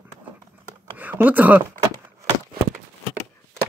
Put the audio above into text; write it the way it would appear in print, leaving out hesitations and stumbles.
What the?